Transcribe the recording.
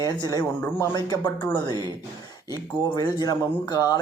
சிலை ஒன்றும் அமைக்கப்பட்டுள்ளது. இக்கோவில் தினமும் காலை.